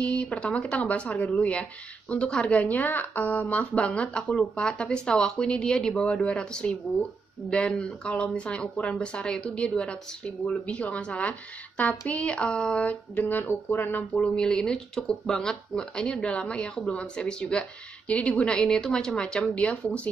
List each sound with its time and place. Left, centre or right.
0.0 s a woman's voice: centre
14.2 s speech: centre